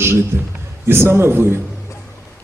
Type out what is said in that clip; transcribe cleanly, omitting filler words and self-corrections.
Жити. І саме ви.